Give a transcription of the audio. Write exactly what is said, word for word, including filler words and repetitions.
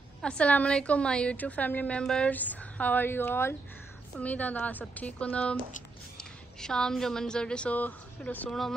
अस्सलाम वालेकुम my YouTube family members, how are you all? उम्मीद आहे तव्हां सभु ठीकु हूंदव। शाम जो मंज़र ॾिसो, केॾो सुहिणो।